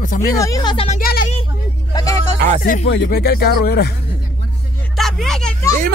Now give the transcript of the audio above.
Hijo, hijo, se mangueala ahí. Para que se concentre. Ah, sí, pues, yo pensé que el carro era. También el carro.